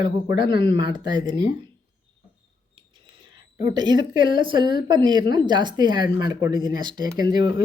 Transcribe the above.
ಕೂಡ ನಾನು ಮಾಡ್ತಾಯಿದ್ದೀನಿ. ಇದಕ್ಕೆಲ್ಲ ಸ್ವಲ್ಪ ನೀರನ್ನ ಜಾಸ್ತಿ ಆ್ಯಡ್ ಮಾಡ್ಕೊಂಡಿದ್ದೀನಿ ಅಷ್ಟೇ, ಯಾಕೆಂದರೆ.